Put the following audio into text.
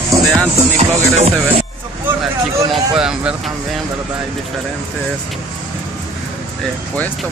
De Anthony Blogger SV. Aquí, como pueden ver también, ¿verdad? Hay diferentes puestos.